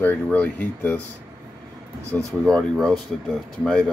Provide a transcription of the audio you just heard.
To really heat this since we've already roasted the tomato.